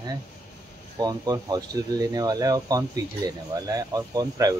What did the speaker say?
है, कौन कौन हॉस्टल लेने वाला है और कौन पीजी लेने वाला है और कौन प्राइवेट।